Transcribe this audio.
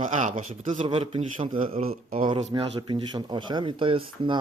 A, właśnie, bo to jest rower 50 o rozmiarze 58 i to jest na